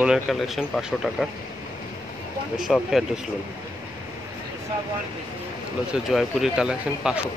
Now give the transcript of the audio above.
লোনের কালেকশন 500 টাকা, সব ফেরদৌস লোন। হচ্ছে জয়পুরের কালেকশন 500।